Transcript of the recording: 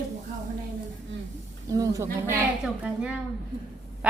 หัวเข่าข้างในนั่นน่ะ นุ่งสวมกัน แต่จบกันยาว ไป